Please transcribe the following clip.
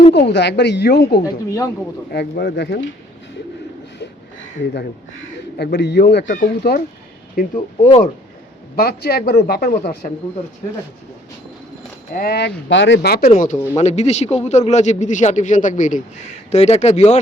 কবুতর, একবারে ইয়ং কবুতর, একদম ইয়াং কবুতর। একবারে দেখেন, এই দেখেন, একবারে ইয়ং একটা কবুতর, কিন্তু ওর বাচ্চা একবার ওর বাপের মতো আসছে। আমি কবুতর ছেড়ে দেখাচ্ছি, একবারে বাপের মতো। মানে বিদেশি কবুতরগুলো যে বিদেশি আর্টিফিশিয়াল থাকবে এটাই তো। এটা একটা বিয়র।